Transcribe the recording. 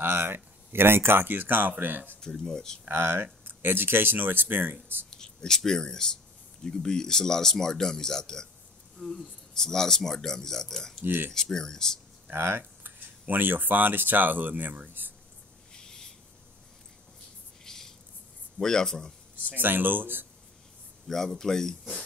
All right. It ain't cocky, it's confidence. Pretty much. All right. Educational experience. Experience. You could be, it's a lot of smart dummies out there. It's a lot of smart dummies out there. Yeah. Experience. All right. One of your fondest childhood memories. Where y'all from? St. Louis. Y'all ever play?